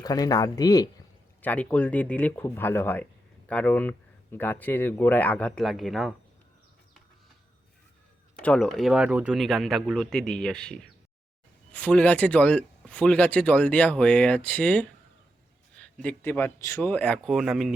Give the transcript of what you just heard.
এখানে না দিয়ে চারিকোল দিয়ে দিলে খুব ভালো হয়, কারণ গাছের গোড়ায় আঘাত লাগে না। চলো এবার রজনীগন্ধাগুলোতে দিয়ে আসি। ফুল গাছে জল দেওয়া হয়ে গেছে, দেখতে পাচ্ছ। এখন আমি।